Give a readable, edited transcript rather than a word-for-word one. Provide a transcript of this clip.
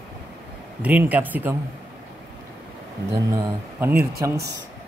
Green capsicum, then paneer chunks.